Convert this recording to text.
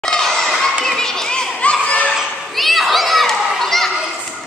Whatever your name is. Rhea, hold up! Hold up!